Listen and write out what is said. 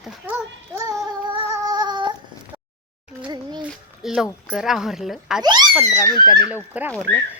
लवकर आवरलं आज, 15 मिनिटांनी लवकर आवरलं.